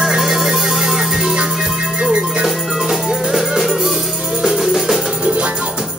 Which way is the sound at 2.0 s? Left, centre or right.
Right.